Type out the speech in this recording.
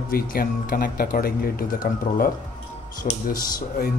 We can connect accordingly to the controller. So this in